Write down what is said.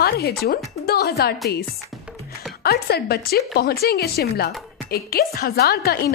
18 जून 2023। 68 बच्चे पहुंचेंगे शिमला, 21,000 का इनाम।